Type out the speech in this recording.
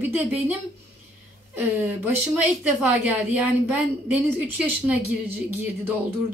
Bir de benim başıma ilk defa geldi. Yani ben Deniz 3 yaşına girdi, doldurdu.